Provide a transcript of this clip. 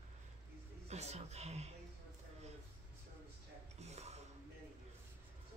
It's okay. Laser printer service tech for many years.